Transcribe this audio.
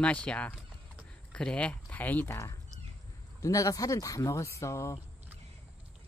맛이야. 그래, 다행이다. 누나가 살은 다 먹었어.